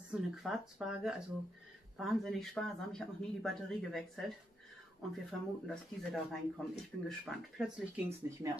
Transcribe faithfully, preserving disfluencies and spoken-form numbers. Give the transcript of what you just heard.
Das ist so eine Quarzwaage, also wahnsinnig sparsam. Ich habe noch nie die Batterie gewechselt und wir vermuten, dass diese da reinkommen. Ich bin gespannt. Plötzlich ging es nicht mehr.